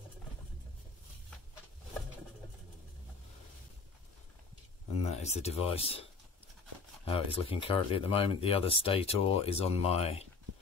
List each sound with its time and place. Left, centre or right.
5.0 s speech: centre
7.1 s speech: centre